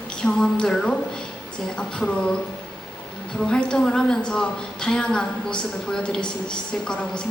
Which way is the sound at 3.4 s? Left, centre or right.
Centre.